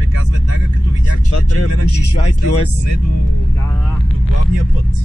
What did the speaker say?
Аз веднага като видях, че тече, Това трябва да пушиш гледах, че изляза IQS. поне до главния път.